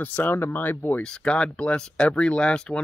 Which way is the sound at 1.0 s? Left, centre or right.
Centre.